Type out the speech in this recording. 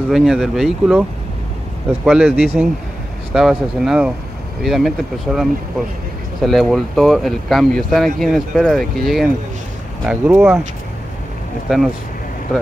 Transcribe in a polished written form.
Dueñas del vehículo, las cuales dicen estaba estacionado debidamente, pero solamente se le voltó el cambio. Están aquí en espera de que lleguen la grúa. Están los